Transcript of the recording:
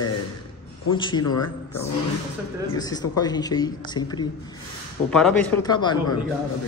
contínuo, né? Então, sim, com certeza. E vocês estão com a gente aí sempre. Pô, parabéns pelo trabalho, mano. Obrigado.